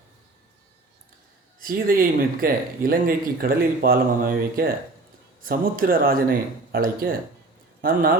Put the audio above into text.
சீதையை மீட்க இலங்கைக்கு கடலில் பாலம் அமைக்க சமுத்திரராஜனை அழைக்க அந்நாள்.